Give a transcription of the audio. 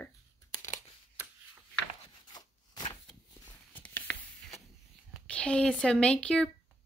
Okay, so make your